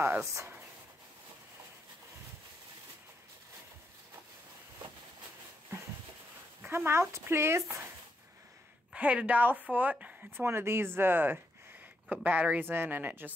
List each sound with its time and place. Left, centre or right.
0.2 s speech: right
6.6 s speech: right
8.9 s a woman's voice: right
10.3 s speech: right
12.1 s a woman's voice: right
12.5 s speech: right